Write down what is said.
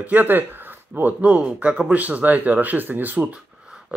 Ракеты. Вот, ну, как обычно, знаете, рашисты несут.